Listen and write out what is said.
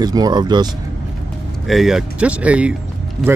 Is more of just a